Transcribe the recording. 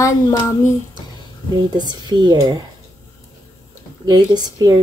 Mommy. Greatest fear. Greatest fear.